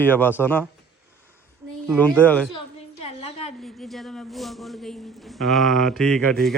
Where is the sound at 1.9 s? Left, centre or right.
Centre.